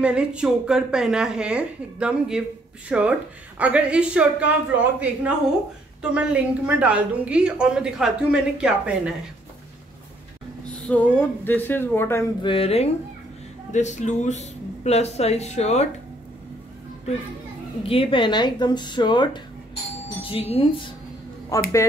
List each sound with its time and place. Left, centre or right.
0.0 s a woman's voice: centre
10.7 s speech: centre
12.4 s speech: left
17.8 s speech: left